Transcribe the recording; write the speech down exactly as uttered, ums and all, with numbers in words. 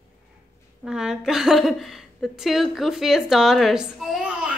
I've got the two goofiest daughters.